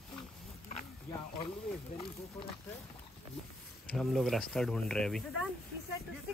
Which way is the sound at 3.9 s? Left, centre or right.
Centre.